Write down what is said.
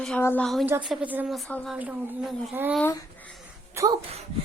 Vallahi oyuncak sepeti de masallarda olduğuna göre top.